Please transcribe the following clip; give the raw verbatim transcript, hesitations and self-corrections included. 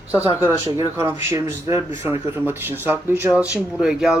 Zaten arkadaşlar, geri kalan fişlerimizi de bir sonraki otomatik için saklayacağız. Şimdi buraya geldim.